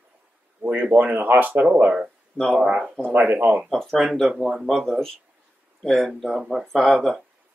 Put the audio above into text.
Were you born in a hospital or No, or a private home? A friend of my mother's, and my father.